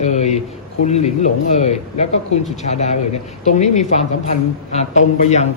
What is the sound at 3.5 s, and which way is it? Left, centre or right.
A woman's voice, left.